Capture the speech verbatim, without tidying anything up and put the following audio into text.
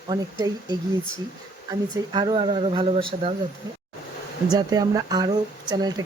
অনেকটাই এগিয়েছি। আমি চাই আরও আরও আরও ভালোবাসা দাও, যাতে যাতে আমরা আরও চ্যানেলটাকে।